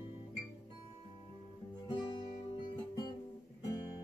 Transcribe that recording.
(no speech)